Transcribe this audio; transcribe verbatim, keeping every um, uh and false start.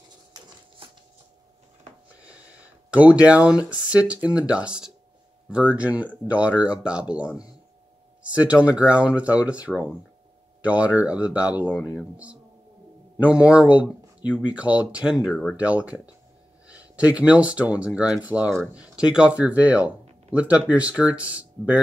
Go down, sit in the dust, virgin daughter of Babylon. Sit on the ground without a throne, daughter of the Babylonians. No more will you be called tender or delicate. Take millstones and grind flour. Take off your veil. Lift up your skirts, bare.